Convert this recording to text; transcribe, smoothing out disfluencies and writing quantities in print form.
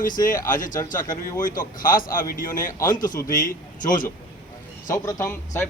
વિશે આજે ચર્ચા કરવી હોય તો ખાસ આ વિડીયોને અંત સુધી જોજો. સૌપ્રથમ સાહેબ.